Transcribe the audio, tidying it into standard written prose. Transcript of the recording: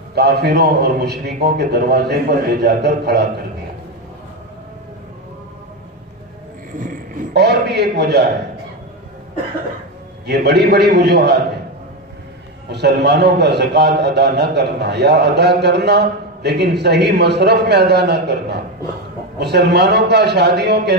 काफिरों और मुशरिकों के दरवाजे पर ले जाकर खड़ा कर दिया। और भी एक वजह है, ये बड़ी बड़ी वजूहात हैं। मुसलमानों का ज़कात अदा न करना या अदा करना लेकिन सही मसरफ में अदा न करना, मुसलमानों का शादियों के।